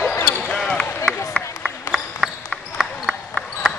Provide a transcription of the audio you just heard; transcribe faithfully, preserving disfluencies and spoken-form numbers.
Good job.